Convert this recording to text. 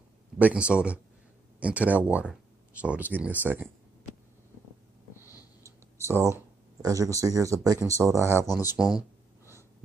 baking soda into that water. So just give me a second. So as you can see, here's the baking soda I have on the spoon.